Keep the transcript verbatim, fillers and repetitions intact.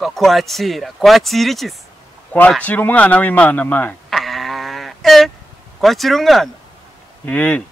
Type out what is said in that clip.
Kwakira, kwakira iki se? Kwakira umwana w'Imana, man. Ah, eh, kwakira umwana. Eh.